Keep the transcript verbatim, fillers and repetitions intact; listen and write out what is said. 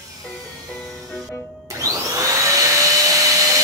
(no speech)